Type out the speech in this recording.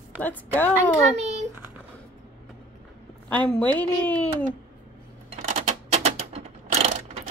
Let's go. I'm coming. I'm waiting.